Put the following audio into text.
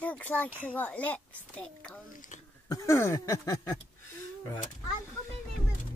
Looks like I got lipstick on. Right. I'm coming in with.